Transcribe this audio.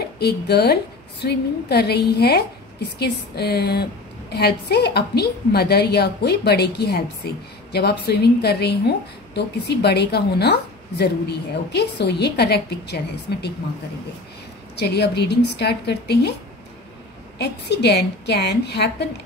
एक girl swimming कर रही है, किसके हेल्प से? अपनी मदर या कोई बड़े की हेल्प से। जब आप स्विमिंग कर रहे हो तो किसी बड़े का होना ज़रूरी है। ओके, सो ये करेक्ट पिक्चर है, इसमें टिक मार्क करेंगे। चलिए अब रीडिंग स्टार्ट करते हैं। Accident can happen.